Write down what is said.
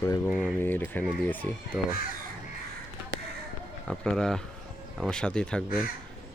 এবং আমি এখানে দিয়েছি। তো আপনারা আমার সাথেই থাকবেন।